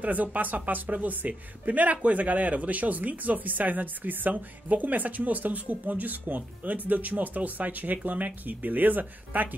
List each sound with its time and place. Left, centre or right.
0.0 s speech: right